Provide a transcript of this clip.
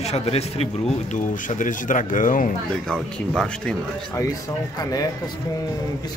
Xadrez Tribru, do xadrez de dragão. Legal, aqui embaixo tem mais. Aí são canecas com